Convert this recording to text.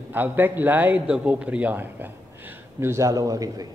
Avec l'aide de vos prières, nous allons arriver.